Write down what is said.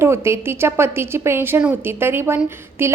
होते. तिच्या पतीची पेन्शन होती, तरी पण तिला.